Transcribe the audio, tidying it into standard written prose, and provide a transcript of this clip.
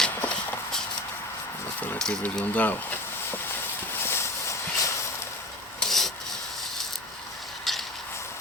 Żeby to lepiej wyglądało.